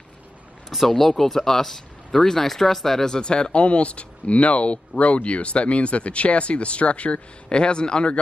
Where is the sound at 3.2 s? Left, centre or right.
Left.